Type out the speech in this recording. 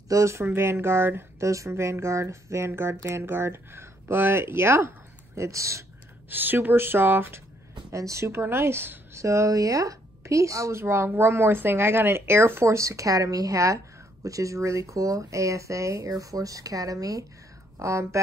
Those from Vanguard, those from Vanguard, Vanguard, Vanguard. But yeah, it's super soft and super nice. So yeah, peace. I was wrong. One more thing. I got an Air Force Academy hat, which is really cool. AFA, Air Force Academy.